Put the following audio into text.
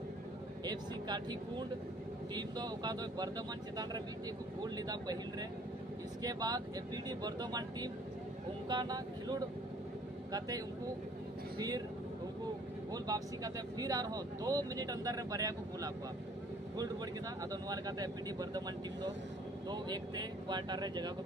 FC Kathikund team दो ओका दो बर्धमान चेतान रे मिट्टे को गोल लेदा पहिल रे। इसके बाद APD Bardhaman team उनका ना खिलोड़ कते उनको फिर उनको गोल वापसी कते फिर आरहो 2 मिनट अंदर रे बरिया को गोल आपको गोल रुबड़ केदा। आदो नोवा लेकाते APD Bardhaman team दो 2-1 ते क्वार्टर रे जगह को।